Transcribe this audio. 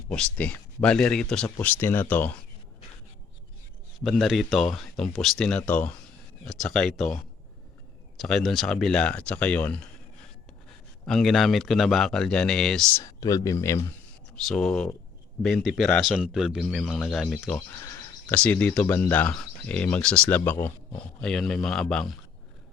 Poste. Bali rito sa poste na to, banda rito, itong poste na to, at saka ito, at saka doon sa kabila, at saka yon. Ang ginamit ko na bakal dyan is 12 mm. So 20 piraso ng 12 mm ang nagamit ko. Kasi dito banda, eh, magsaslab ako. Oh, ayun, may mga abang.